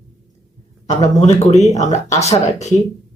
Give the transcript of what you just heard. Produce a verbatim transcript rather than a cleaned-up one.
আমরা মনে করি, আমরা আশা রাখি।